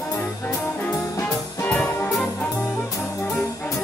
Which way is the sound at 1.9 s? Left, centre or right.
Left.